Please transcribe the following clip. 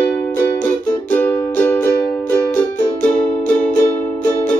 (no speech)